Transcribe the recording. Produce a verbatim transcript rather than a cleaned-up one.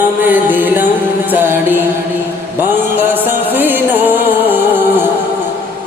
নামে দিলাম সাড়ি ভাঙ্গা সফিনা।